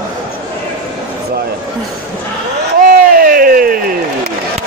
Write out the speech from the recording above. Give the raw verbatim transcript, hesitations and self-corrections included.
Зая. Ой!